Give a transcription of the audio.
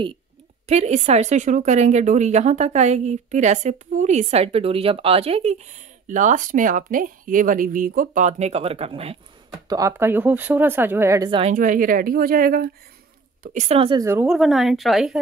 फिर इस साइड से शुरू करेंगे, डोरी यहाँ तक आएगी, फिर ऐसे पूरी इस साइड पे डोरी जब आ जाएगी, लास्ट में आपने ये वाली वी को बाद में कवर करना है। तो आपका ये खूबसूरत सा जो है डिज़ाइन जो है ये रेडी हो जाएगा। तो इस तरह से ज़रूर बनाएं, ट्राई करें।